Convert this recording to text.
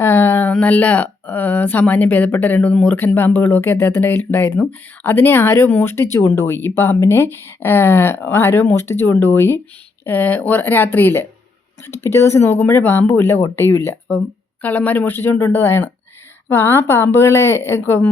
നല്ല സാമാന്യം ഭേദപ്പെട്ട 2-3 മൂർഖൻ പാമ്പുകളുമൊക്കെ അദ്ദേഹത്തിന്റെ കയ്യിലുണ്ടായിരുന്നു. അതിനെ ആരോ മോഷ്ടിച്ചു കൊണ്ടുപോയി. ഈ പാമ്പിനെ ആരോ മോഷ്ടിച്ചു കൊണ്ടുപോയി രാത്രിയിൽ. പിറ്റേ ദിവസം നോക്കുമ്പോൾ പാമ്പുമില്ല കൊട്ടയുമില്ല. അപ്പം കള്ളന്മാർ മോഷ്ടിച്ചു കൊണ്ടുകൊണ്ടതാണ്. അപ്പോൾ ആ പാമ്പുകളെ.